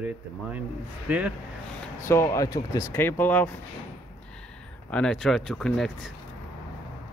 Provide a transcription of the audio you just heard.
The mine is there. So I took this cable off and I tried to connect.